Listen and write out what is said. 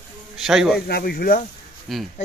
শাহিওয়াল। নাবি ঝুলা।